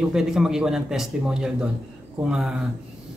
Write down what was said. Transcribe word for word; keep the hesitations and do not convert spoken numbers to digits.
Pwede ka mag-iwan ng testimonial doon kung uh,